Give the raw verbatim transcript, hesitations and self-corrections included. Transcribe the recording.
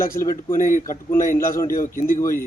లక్షలు పెట్టుకుని కట్టుకున్న ఇండ్ల కిందికి పోయి.